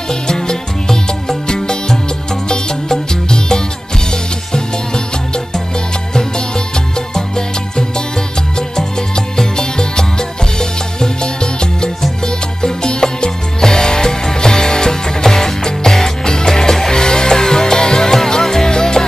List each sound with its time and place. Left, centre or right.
0.1 s music: left
7.2 s music: left
12.6 s music: left